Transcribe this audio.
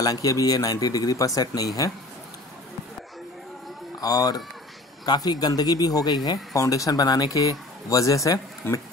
हालांकि अभी ये 90 डिग्री पर सेट नहीं है और काफ़ी गंदगी भी हो गई है फाउंडेशन बनाने के वजह से। मिट्टी।